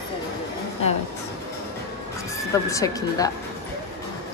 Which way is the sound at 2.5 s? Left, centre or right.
Centre.